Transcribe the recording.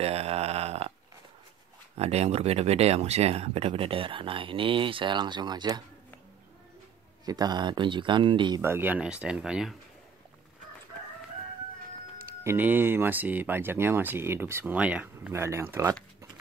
Ada yang berbeda-beda ya, maksudnya beda-beda daerah. Nah, ini saya langsung aja kita tunjukkan di bagian STNK-nya. Ini masih pajaknya masih hidup semua ya, nggak ada yang telat.